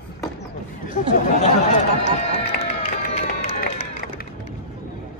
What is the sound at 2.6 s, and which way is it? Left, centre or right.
Run, centre.